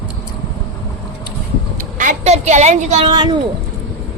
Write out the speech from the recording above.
આજ તો ચેલેન્જ કરવાનું.